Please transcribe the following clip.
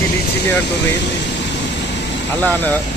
చిలి చిలి అంటారు ఏంది అలా.